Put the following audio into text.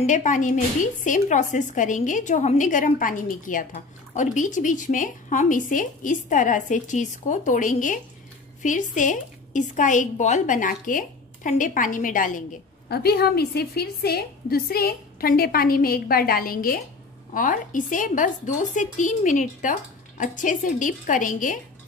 ठंडे पानी में भी सेम प्रोसेस करेंगे जो हमने गर्म पानी में किया था, और बीच बीच में हम इसे इस तरह से चीज़ को तोड़ेंगे, फिर से इसका एक बॉल बना के ठंडे पानी में डालेंगे। अभी हम इसे फिर से दूसरे ठंडे पानी में एक बार डालेंगे और इसे बस 2 से 3 मिनट तक अच्छे से डिप करेंगे।